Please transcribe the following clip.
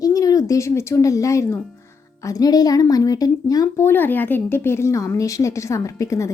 ഇങ്ങനെ ഒരു ഉദ്ദേശം വെച്ചുകൊണ്ടല്ലായിരുന്നു. അതിനിടയിലാണ് മനുവേട്ടൻ ഞാൻ പോലും അറിയാതെ എന്റെ പേരിൽ നോമിനേഷൻ ലെറ്റർ സമർപ്പിക്കുന്നത്.